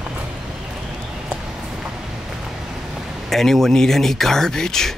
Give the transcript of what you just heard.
Anyone need any garbage?